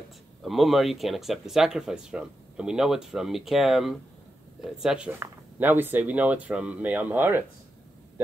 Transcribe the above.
A mumar you can't accept the sacrifice from. And we know it from Mikem, etc. Now we say we know it from Me'am Haaretz.